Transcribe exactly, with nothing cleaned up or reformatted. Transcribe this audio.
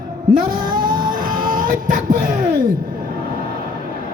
নারায় তাকবীর।